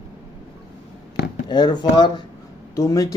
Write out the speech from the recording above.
এরপর তুমি কি।